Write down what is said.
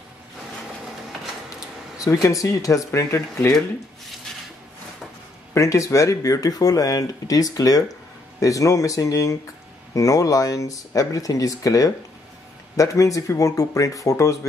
So we can see it has printed clearly. Print is very beautiful and it is clear. There is no missing ink, no lines, everything is clear. That means if you want to print photos